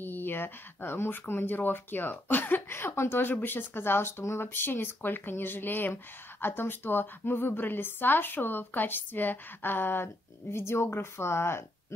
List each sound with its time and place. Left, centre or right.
0.0 s speech: left